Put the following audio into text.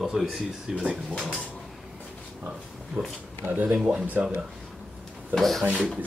Also you see whether he can walk. Good. Let him walk himself, yeah. The right hind leg is.